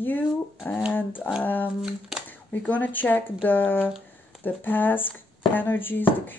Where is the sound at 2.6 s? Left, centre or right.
Left.